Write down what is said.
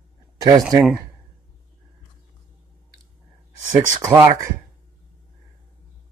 Testing. 6 o'clock.